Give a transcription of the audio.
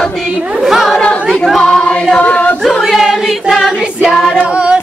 Խարախտիկ մայրո, դու եղի տղիս յարո։